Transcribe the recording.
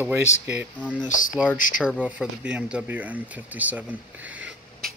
The wastegate on this large turbo for the BMW M57.